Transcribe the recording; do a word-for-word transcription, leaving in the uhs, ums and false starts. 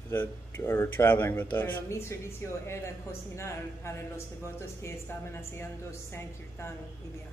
that were traveling with us. Pero mi servicio era cocinar para los devotos que estaban haciendo Sankirtan y viajando.